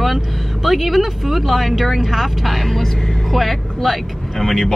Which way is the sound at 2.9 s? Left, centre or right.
Centre.